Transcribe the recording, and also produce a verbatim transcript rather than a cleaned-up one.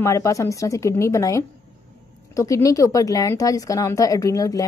हमारे पास हम इस तरह से किडनी बनाएं तो किडनी के ऊपर ग्लैंड था जिसका नाम था एड्रीनल ग्लैंड।